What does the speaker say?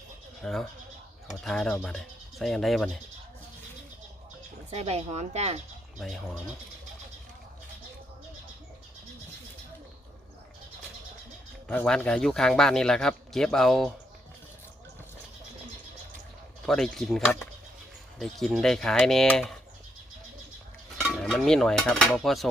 เอา เขาทาแล้วบัดนี้ใส่อันใดบัดนี้ ใส่ใบหอมจ้า ใบหอม ผักหวานก็อยู่ข้างบ้านนี่แหละครับ เก็บเอาพอได้กินครับ ได้กินได้ขายแน่ มันมีหน่อยครับบ่พอ